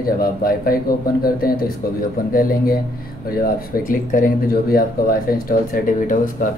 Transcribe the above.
जब आप वाईफाई को ओपन करते हैं तो इसको भी ओपन कर लेंगे और जब आप इस पर क्लिक करेंगे तो जो भी आपका wifi install certificate हो उसको आप।